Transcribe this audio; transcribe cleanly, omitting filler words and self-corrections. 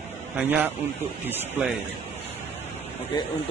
Hanya untuk display. Oke, untuk